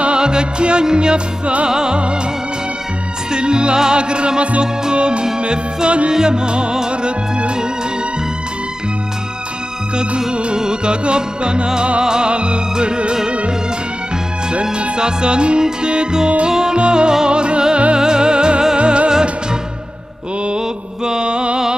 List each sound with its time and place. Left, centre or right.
0.2 s music: right
3.3 s music: right
4.4 s music: right
9.9 s music: right
12.3 s music: right
14.5 s music: right
21.0 s mantra: right